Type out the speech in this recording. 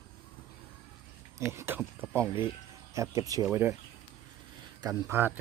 นี่กระป๋องนี้แอบเก็บเชื้อไว้ด้วย กันพลาด